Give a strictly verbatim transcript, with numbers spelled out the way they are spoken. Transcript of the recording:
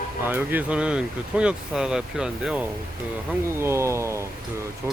아, 여기에서는 그 통역사가 필요한데요. 그 한국어 그 졸.